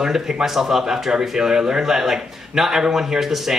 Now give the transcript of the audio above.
Learned to pick myself up after every failure. I learned that like not everyone here is the same.